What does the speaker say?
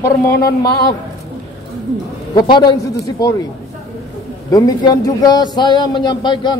Permohonan maaf kepada institusi Polri. Demikian juga saya menyampaikan.